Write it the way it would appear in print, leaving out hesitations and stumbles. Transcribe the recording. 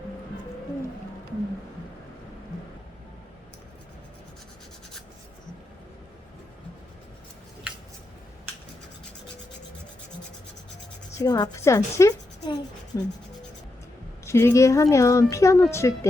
지금 아프지 않지? 네. 응. 길게 하면 피아노 칠 때.